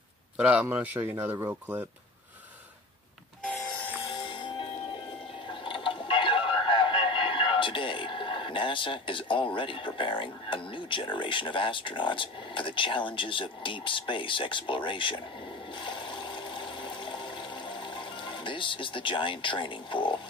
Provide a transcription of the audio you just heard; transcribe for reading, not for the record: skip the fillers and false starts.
But I'm going to show you another real clip. Today, NASA is already preparing a new generation of astronauts for the challenges of deep space exploration. This is the giant training pool.